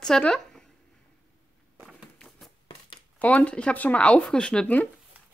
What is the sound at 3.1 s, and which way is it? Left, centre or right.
Speech, left.